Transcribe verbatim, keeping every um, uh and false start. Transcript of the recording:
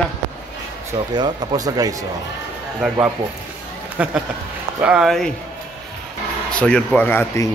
So, okay, oh, tapos na guys. Oh, nagwapo. Bye! So, yun po ang ating